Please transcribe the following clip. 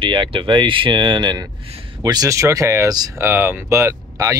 Deactivation, and which this truck has, but I